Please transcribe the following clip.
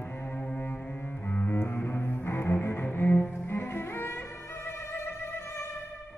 (no speech)